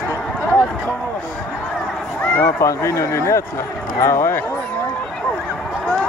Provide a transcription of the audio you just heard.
Là, on peut enlever nos lunettes, là. Ah ouais.